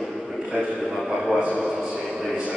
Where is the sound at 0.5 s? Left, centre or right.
Centre.